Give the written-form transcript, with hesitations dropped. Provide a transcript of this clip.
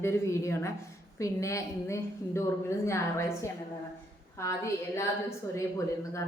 ഒരു വീഡിയോ ആണ്. പിന്നെ ഇന്ന് എന്റെ ഓർമ്മയിൽ ഞായറാഴ്ചയാണ്. ആദ്യം എല്ലാ ദിവസവും ഒരേപോലെ ഇരുന്നു. കാരണം.